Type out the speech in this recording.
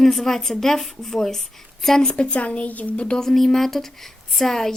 Називається def voice. Це не спеціальний вбудований метод, це